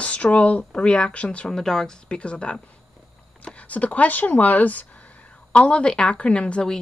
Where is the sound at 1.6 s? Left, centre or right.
Centre.